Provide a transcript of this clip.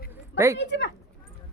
ಏಯ್.